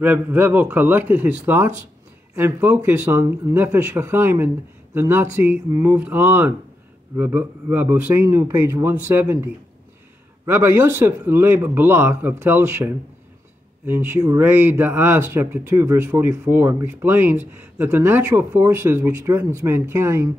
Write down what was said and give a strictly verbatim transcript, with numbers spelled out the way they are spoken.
Reb Vevel collected his thoughts and focused on Nefesh HaChaim, and the Nazi moved on. Raboseinu, page one seventy. Rabbi Yosef Leib Bloch of Telshe, in Shiurei Da'as, chapter two, verse forty-four, explains that the natural forces which threatens mankind